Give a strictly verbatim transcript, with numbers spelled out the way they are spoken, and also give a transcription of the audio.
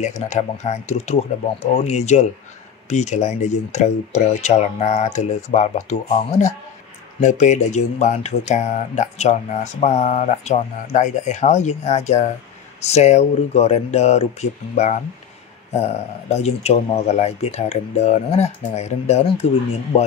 លក្ខណៈថាបង្ហាញត្រួសត្រាសដល់បងប្អូនងាយយល់ពីកន្លែងដែលយើងត្រូវប្រើចលនាទៅលើក្បាលរបស់តួអង្គណា។នៅពេលដែលយើងបានធ្វើការដាក់ចលនាក្បាលដាក់ចលនាដៃដាក់អីហើយយើងអាច save ឬក៏ render រូបភាពនឹងបានអឺដល់យើងចូលមកកន្លែងពាក្យថា render ហ្នឹងណាហ្នឹងហើយ render ហ្នឹងគឺវាមានបី។